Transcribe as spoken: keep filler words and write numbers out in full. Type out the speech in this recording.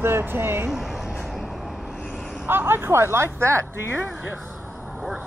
thirteen. I, I quite like that, do you? Yes, of course.